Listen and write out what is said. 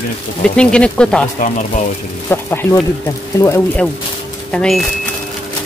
ب 2 جنيه القطعة. بس عامله 24. تحفة، حلوة جدا، حلوة قوي قوي. تمام.